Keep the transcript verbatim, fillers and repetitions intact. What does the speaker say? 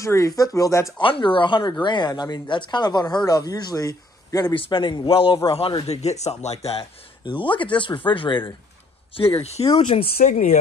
Fifth wheel that's under a hundred grand. I mean, that's kind of unheard of. Usually you're gonna be spending well over a hundred to get something like that. Look at this refrigerator. So you get your huge Insignia.